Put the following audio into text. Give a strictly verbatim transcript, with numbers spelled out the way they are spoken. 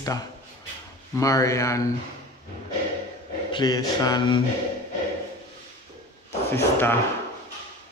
Marian Place and Sister.